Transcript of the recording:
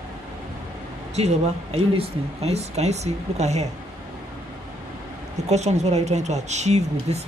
Chizoba, are you listening? Can you see? Look at here. The question is, what are you trying to achieve with this?